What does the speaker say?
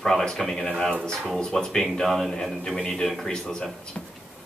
Products coming in and out of the schools, what's being done, and do we need to increase those efforts?